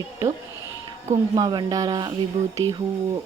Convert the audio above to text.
ಇಟ್ಟು ಕುಂಕುಮ, ಭಂಡಾರ, ವಿಭೂತಿ, ಹೂವು.